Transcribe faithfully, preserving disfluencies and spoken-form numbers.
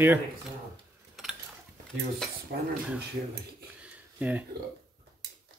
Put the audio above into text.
Here. Use spanners and shit like. Yeah.